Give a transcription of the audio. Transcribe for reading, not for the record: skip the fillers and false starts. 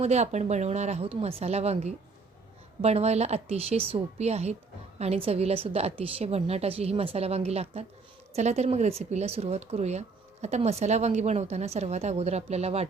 मध्ये आपण बनवणार आहोत मसाला वांगी. बनवायला अतिशय सोपी आहेत आणि चवीलासुद्धा अतिशय भन्नाट अशी ही मसाला वांगी लागतात. चला तर मग रेसिपीला सुरुवात करूया. आता मसाला वांगी बनवताना सर्वात अगोदर आपल्याला वाट.